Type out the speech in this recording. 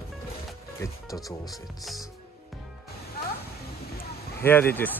ベッド増設。部屋でです。